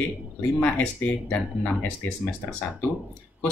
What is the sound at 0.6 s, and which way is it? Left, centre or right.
Speech, left.